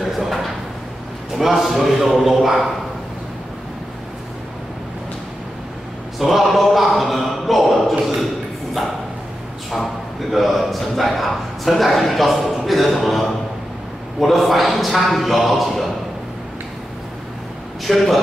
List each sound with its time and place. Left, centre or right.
1.3 s a man's voice: centre
6.1 s a man's voice: centre
10.3 s a man's voice: centre
17.9 s a man's voice: centre